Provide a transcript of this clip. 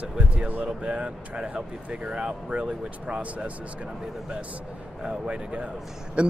It with you a little bit, try to help you figure out really which process is going to be the best way to go. And